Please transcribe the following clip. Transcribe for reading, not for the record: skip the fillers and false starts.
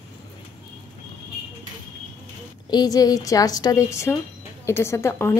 এই যে এই চার্চটা দেখছো, এটার সাথে অনেক।